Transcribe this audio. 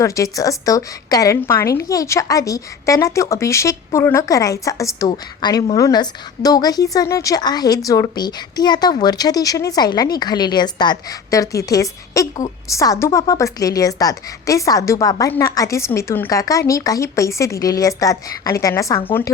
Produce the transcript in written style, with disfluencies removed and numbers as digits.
गरजेचं असतं, कारण पाणिनी यायच्या आधी त्यांना तो अभिषेक पूर्ण करायचा असतो. आणि म्हणूनच दोघंही जण जे आहेत जोडपी, ती आता वरच्या दिशेने जायला निघालेली असतात. तर तिथेच एक साधूबाबा बसलेली असतात. ते साधूबाबांना आधीच मिथुन काकांनी काही पैसे दिलेले असतात आणि त्यांना सांगून ठेव.